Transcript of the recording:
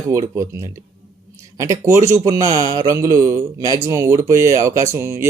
ఓడిపోతుందండి. అంటే కోడి చూపున్న రంగులు మ్యాక్సిమం ఓడిపోయే అవకాశం.